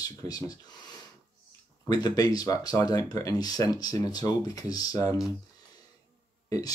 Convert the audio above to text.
For Christmas. With the beeswax, I don't put any scents in at all because it's